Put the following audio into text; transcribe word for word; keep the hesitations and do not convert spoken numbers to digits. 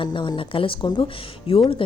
ಅನ್ನವನ್ನು ಕಲಸ್ಕೊಂಡು ಏಳು.